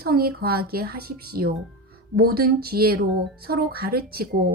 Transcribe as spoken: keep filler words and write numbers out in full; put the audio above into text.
성이 거하게 하십시오. 모든 지혜로 서로 가르치고.